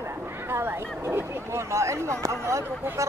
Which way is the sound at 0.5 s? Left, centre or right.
Right.